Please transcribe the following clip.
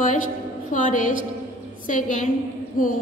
First, forest, second, home.